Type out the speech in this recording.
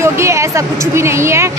होगी, ऐसा कुछ भी नहीं है।